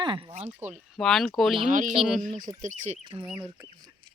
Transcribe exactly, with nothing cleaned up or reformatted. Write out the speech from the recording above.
வான்கோழி. வான்கோழியும். ஒன்று செத்துருச்சு, மூணு இருக்கு.